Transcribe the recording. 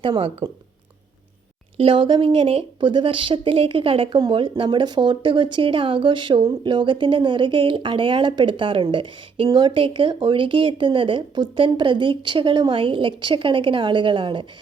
വ്യക്തമാക്കും. ലോകമിങ്ങനെ പുതുവർഷത്തിലേക്ക് കടക്കുമ്പോൾ നമ്മുടെ ഫോർട്ട് കൊച്ചിയുടെ ആഘോഷവും ലോകത്തിന്റെ നെറുകയിൽ അടയാളപ്പെടുത്താറുണ്ട്. ഇങ്ങോട്ടേക്ക് ഒഴുകിയെത്തുന്നത് പുത്തൻ പ്രതീക്ഷകളുമായി ലക്ഷക്കണക്കിന് ആളുകളാണ്.